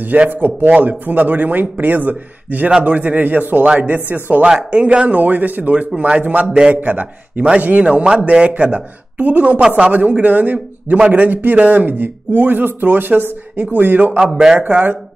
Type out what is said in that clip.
Jeff Coppola, fundador de uma empresa de geradores de energia solar, DC Solar, enganou investidores por mais de uma década. Imagina, uma década. Tudo não passava de uma grande pirâmide, cujos trouxas incluíram a Berkshire.